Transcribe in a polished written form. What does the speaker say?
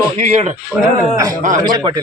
ನೀವು ಹೇಳ್ರಿ.